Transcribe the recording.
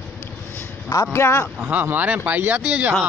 आपके यहाँ? हाँ, हमारे यहाँ पाई जाती है। हाँ।